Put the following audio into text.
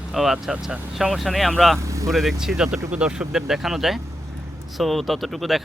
ও আচ্ছা আচ্ছা, সমস্যা নেই, আমরা ঘুরে দেখছি যতটুকু দর্শকদের দেখানো যায়, সো ততটুকু।